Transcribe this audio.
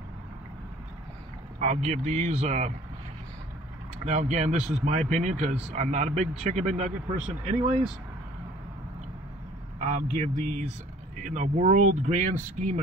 I'll give these, now again, this is my opinion because I'm not a big Chicken McNugget person anyways. I'll give these, in the world grand scheme.